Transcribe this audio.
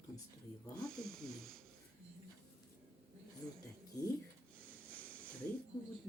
Конструювати будемо з таких трикутників.